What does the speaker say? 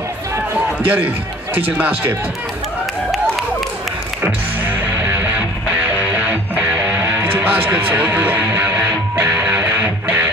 Gyerünk, kicsit másképp. Kicsit másképp szól, tudom.